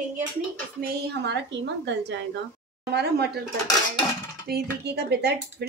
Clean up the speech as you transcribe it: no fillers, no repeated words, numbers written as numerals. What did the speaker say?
लेंगे अपनी, इसमें ही हमारा कीमा गल जाएगा, हमारा मटर गल जाएगा। तो ये देखिएगा विदाउट।